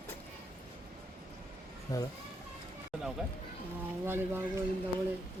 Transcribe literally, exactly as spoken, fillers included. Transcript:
झालं. नाव काय? वालेबा गोविंद वळे.